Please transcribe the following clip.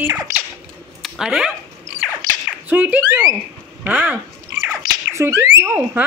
अरे स्वीटी क्यों? हाँ स्वीटी क्यों? हाँ।